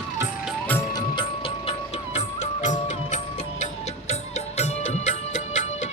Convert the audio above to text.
(no speech)